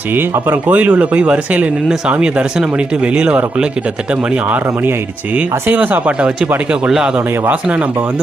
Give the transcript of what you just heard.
அப்புறம் கோயில் உள்ள போய் வரிசையில நின்று சாமியை தரிசனம் பண்ணிட்டு வெளியில வரக்குள்ள கிட்டத்தட்ட மணி 6:30 மணி ஆயிடுச்சு. அசைவ சாப்பாட்டை வச்சு படைக்கக்குள்ள அதோடைய வாசனை நம்ம வந்து